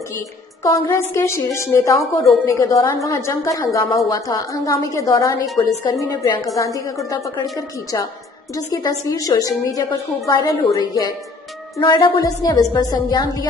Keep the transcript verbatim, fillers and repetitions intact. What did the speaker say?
की। कांग्रेस के शीर्ष नेताओं को रोकने के दौरान वहां जमकर हंगामा हुआ था। हंगामे के दौरान एक पुलिसकर्मी ने प्रियंका गांधी का कुर्ता पकड़कर खींचा, जिसकी तस्वीर सोशल मीडिया पर खूब वायरल हो रही है। नोएडा पुलिस ने अब इस पर संज्ञान लिया।